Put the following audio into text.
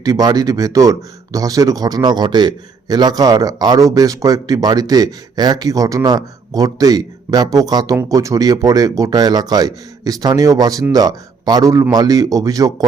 একটি বাড়ির ভেতর ধসের ঘটনা ঘটে। এলাকার আরও বেশ কয়েকটি বাড়িতে একই ঘটনা ঘটতেই ব্যাপক আতঙ্ক ছড়িয়ে পড়ে গোটা এলাকায়। স্থানীয় বাসিন্দা পারুল মালি অভিযোগ।